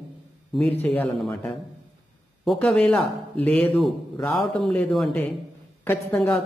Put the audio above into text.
మీరు చేయాలన్నమాట. ఒకవేళ లేదు, రావటం లేదు అంటే ఖచ్చితంగా.